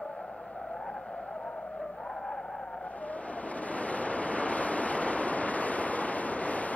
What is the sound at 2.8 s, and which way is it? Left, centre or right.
Waves, left.